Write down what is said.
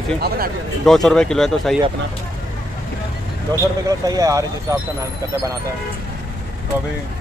200 रुपये किलो है तो सही है अपना, 200 रुपये किलो सही है यार, जिस हिसाब से मेहनत करते बनाता है। तो अभी।